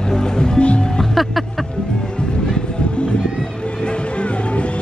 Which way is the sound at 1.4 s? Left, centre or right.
Centre.